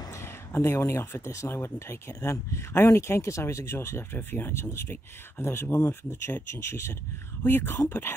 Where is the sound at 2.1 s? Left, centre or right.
Left.